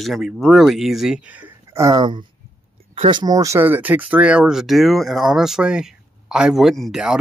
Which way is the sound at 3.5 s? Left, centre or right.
Right.